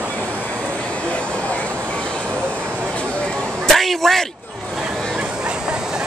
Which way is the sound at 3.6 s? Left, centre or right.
Centre.